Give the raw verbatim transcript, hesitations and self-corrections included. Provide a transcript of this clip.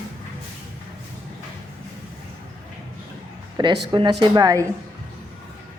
Presko na si Bay.